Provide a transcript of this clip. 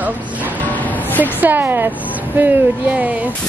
Success! Food, yay.